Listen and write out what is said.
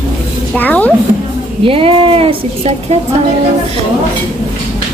Down? Yes, it's a kettle.